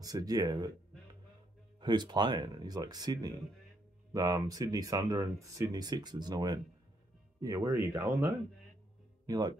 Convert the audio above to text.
I said, yeah, but who's playing? And he's like, Sydney. Sydney Thunder and Sydney Sixers. And I went, yeah, where are you going though? You're like,